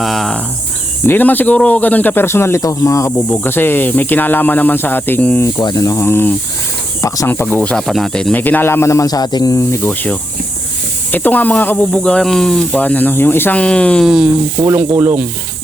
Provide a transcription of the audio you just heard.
Hindi naman siguro ganun ka-personal ito, mga kabubog, kasi may kinalaman naman sa ating kuan ano, ang paksang pag-uusapan natin. May kinalaman naman sa ating negosyo. Ito nga, mga kabubog, ang kuan ano, yung isang kulong-kulong.